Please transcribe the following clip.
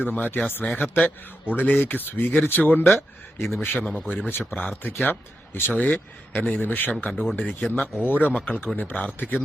മാറ്റി ആ സ്നേഹത്തെ ഉള്ളിലേക്ക് സ്വീകരിച്ചുകൊണ്ട് ഈ നിമിഷം നമുക്ക് ഒരുമിച്ച് പ്രാർത്ഥിക്കാം. ഈശോയെ, എന്നെ ഈ നിമിഷം കണ്ടുകൊണ്ടിരിക്കുന്ന ഓരോ മക്കൾക്ക് വേണ്ടി പ്രാർത്ഥിക്കുന്നു.